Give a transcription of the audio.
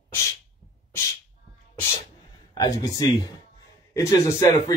As you can see, it's just a set of